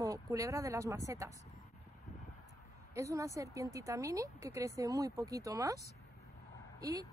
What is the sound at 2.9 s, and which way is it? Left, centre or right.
Speech, centre.